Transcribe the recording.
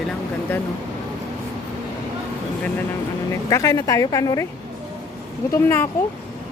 Ang ganda, no? Ang ganda ng ano nila. Kakain na tayo, Kanore. Gutom na ako.